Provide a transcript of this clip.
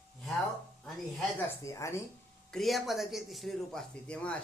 Have आणि has असते आणि क्रियापदाचे तिसरे रूप असते, तेव्हा.